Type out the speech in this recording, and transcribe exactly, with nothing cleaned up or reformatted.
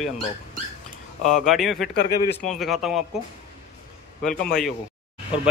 Unlock. गाड़ी में fit करके भी रिस्पॉन्स दिखाता हूँ आपको। Welcome भाइयों को। और।